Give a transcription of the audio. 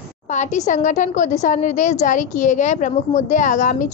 Party संगठन को दिशा निर्देश जारी किए गए। प्रमुख मुद्दे आगामी।